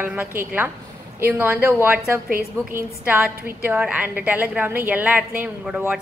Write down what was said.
கேட்கலாம். இவங்க வந்து WhatsApp, Facebook, Insta, Twitter and டெலகிராம்னு எல்லா இடத்துலையும் இவங்களோட.